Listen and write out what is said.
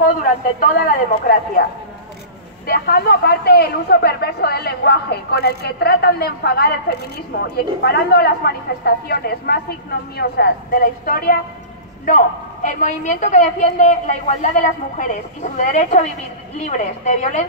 Durante toda la democracia. Dejando aparte el uso perverso del lenguaje con el que tratan de enfagar el feminismo y equiparando las manifestaciones más ignominiosas de la historia, no, el movimiento que defiende la igualdad de las mujeres y su derecho a vivir libres de violencia.